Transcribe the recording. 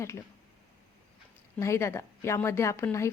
नाही दादा, यामध्ये आपण नाही.